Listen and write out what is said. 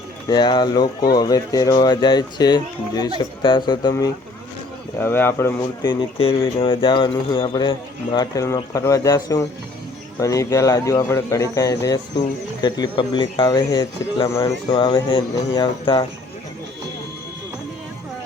ને આ લોકો હવે તેરવા જાય છે, જોઈ શકતા હશો તમે. હવે આપણે મૂર્તિની તેરવીને હવે જવાનું છે, આપણે માટેલમાં ફરવા જશું. પણ એ પહેલાં હજુ આપણે ઘડી કાંઈ રહેશું, કેટલી પબ્લિક આવે છે, કેટલા માણસો આવે છે, નહીં આવતા.